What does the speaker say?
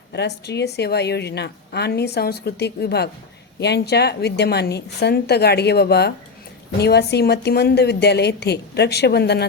राष्ट्रीय सेवा योजना आणि सांस्कृतिक विभाग यांच्या विद्यमाने संत गाडगेबाबा निवासी मतिमंद विद्यालय येथे रक्षाबंधनाचा.